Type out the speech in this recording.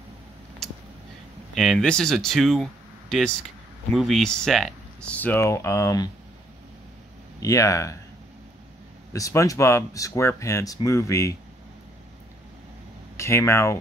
And this is a 2-disc movie set. So, yeah. The SpongeBob SquarePants movie came out.